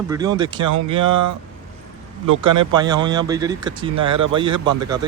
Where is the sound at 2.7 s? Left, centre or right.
Centre.